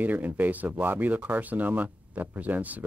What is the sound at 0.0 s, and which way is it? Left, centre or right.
Speech, right.